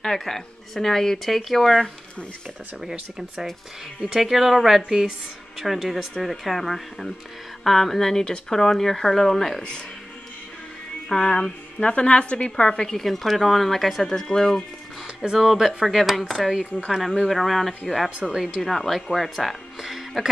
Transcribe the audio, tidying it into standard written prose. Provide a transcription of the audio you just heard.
Okay, so now you take your, let me get this over here so you can see. You take your little red piece, I'm trying to do this through the camera, and then you just put on her little nose. Nothing has to be perfect. You can put it on, and like I said, this glue is a little bit forgiving, so you can kind of move it around if you absolutely do not like where it's at.